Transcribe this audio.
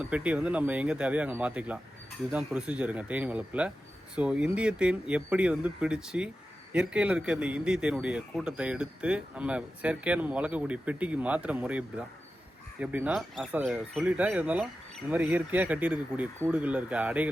பெட்டியை வந்து நம்ம எங்கே தேவையோ அங்கே மாற்றிக்கலாம். இதுதான் ப்ரொசீஜருங்க தேனி வளர்ப்பில். ஸோ இந்திய தேன் எப்படி வந்து பிடிச்சி இயற்கையில் இருக்க இந்த இந்திய தேனுடைய கூட்டத்தை எடுத்து நம்ம செயற்கையாக நம்ம வளர்க்கக்கூடிய பெட்டிக்கு மாற்றுற முறை இப்படி தான். எப்படின்னா சொல்லிட்டா இருந்தாலும் இந்த மாதிரி இயற்கையாக கட்டியிருக்கக்கூடிய கூடுகளில் இருக்க அடைகள்.